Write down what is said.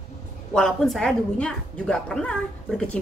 Walaupun saya dulunya juga pernah berkecimpung.